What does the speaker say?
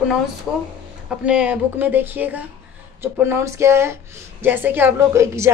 Pronounce को अपने book में देखिएगा, जो प्रोनाउंस क्या है। जैसे कि आप लोग।